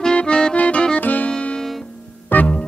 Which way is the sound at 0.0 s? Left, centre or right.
Left.